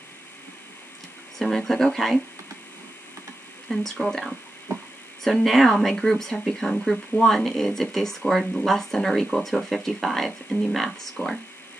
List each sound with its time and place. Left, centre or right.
1.4 s speech: centre
3.6 s speech: centre
11.2 s speech: left